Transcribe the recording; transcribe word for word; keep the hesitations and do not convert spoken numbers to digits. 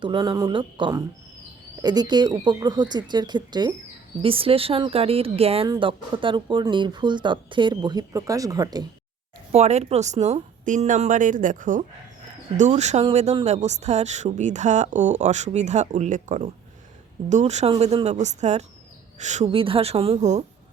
তুলনামূলক কম। এদিকে উপগ্রহ চিত্রের ক্ষেত্রে বিশ্লেষণকারীর জ্ঞান দক্ষতার উপর নির্ভুল তথ্যের বহিঃপ্রকাশ ঘটে। পরের প্রশ্ন তিন নম্বরের দেখো, দূর সংবেদন ব্যবস্থার সুবিধা ও অসুবিধা উল্লেখ করো। দূর সংবেদন ব্যবস্থার সুবিধাসমূহ।